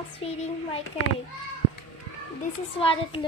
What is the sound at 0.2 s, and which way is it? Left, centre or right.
Speech, left.